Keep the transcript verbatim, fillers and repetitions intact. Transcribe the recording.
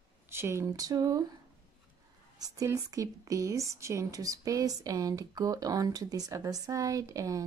Chain two, still skip this chain two space and go on to this other side and.